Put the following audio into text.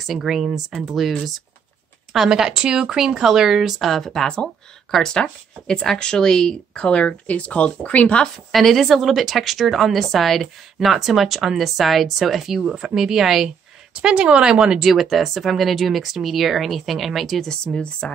And greens and blues. I got two cream colors of Bazzill cardstock. It's actually color is called Cream Puff, and it is a little bit textured on this side, not so much on this side. So if you, maybe I, depending on what I want to do with this, if I'm going to do mixed media or anything, I might do the smooth side.